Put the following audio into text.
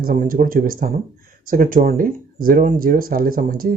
సంబంధించి కూడా చూపిస్తాను. సో ఇక్కడ చూడండి, 010 శాలరీ సంబంధించి.